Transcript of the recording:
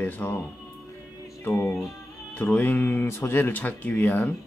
또 드로잉 소재를 찾기 위한.